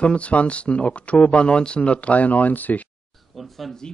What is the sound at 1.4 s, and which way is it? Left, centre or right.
Speech, left.